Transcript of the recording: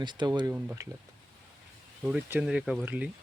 नुसतं वर येऊन बसल्यात. एवढी चंद्रिका भरली.